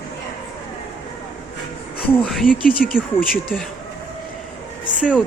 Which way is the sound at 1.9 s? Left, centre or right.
Centre.